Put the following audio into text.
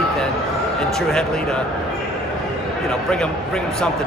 And Drew Headley to, you know, bring them something.